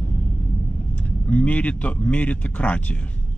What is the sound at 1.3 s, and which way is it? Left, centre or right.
Speech, left.